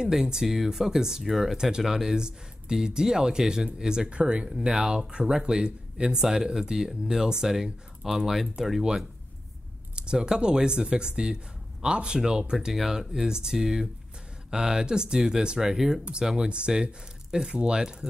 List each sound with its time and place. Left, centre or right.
0.0 s speech: centre
4.5 s speech: centre
9.9 s speech: right
12.5 s speech: centre
16.0 s speech: right